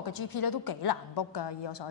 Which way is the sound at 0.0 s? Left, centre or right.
Left.